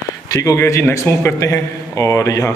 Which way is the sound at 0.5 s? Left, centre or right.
Left.